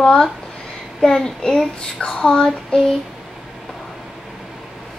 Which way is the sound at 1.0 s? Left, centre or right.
Centre.